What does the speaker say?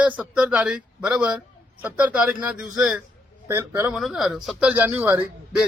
17 તારીખ, બરાબર, 17 તારીખના દિવસે, પહેલો મહિનો ક્યાં આવ્યો? 17 જાન્યુઆરી બે.